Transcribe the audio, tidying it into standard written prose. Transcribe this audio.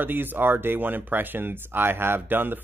These are day one impressions. I have done the